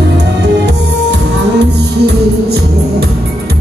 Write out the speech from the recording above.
당신은 제.